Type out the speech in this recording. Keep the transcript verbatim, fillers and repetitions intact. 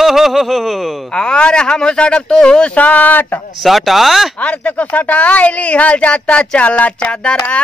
हो हो हो हो। और हम हो सटब तू साट। सटा। अरे तो को सटाइली हल जाता चला चादरा।